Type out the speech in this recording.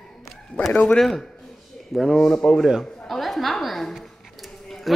Right over there. Run on up over there. Oh, that's my room.